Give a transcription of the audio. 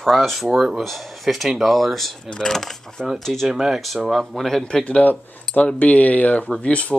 Price for it was $15, and I found it at TJ Maxx, so I went ahead and picked it up. Thought it'd be a reviewful